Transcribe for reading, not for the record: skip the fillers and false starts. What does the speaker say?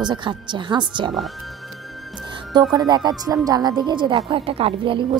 বসে খাচ্ছে, হাসছে আবার। তো ওখানে দেখাচ্ছিলাম জানলা দিকে যে দেখো একটা কাঠবিড়ালি।